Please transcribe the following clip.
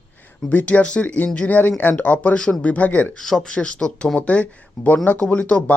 বিটিআরসির engineering and operation বিভাগের সবশেষ তথ্য মতে বন্যা কবলিত